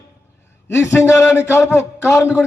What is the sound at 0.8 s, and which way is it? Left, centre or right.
A man's voice, left.